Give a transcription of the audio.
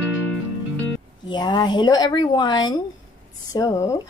Yeah, hello everyone. So,